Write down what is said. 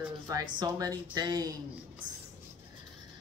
Like so many things.